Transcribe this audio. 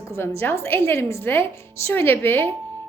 Kullanacağız. Ellerimizle şöyle bir